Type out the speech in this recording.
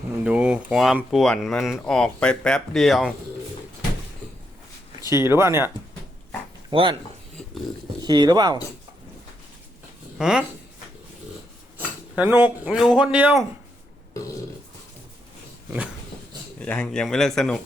ดูความป่วนมันออกไปแป๊บเดียว ฉี่หรือเปล่าเนี่ย อ้วน ฉี่หรือเปล่า หื สนุกอยู่คนเดียว ยังไม่เลิกสนุก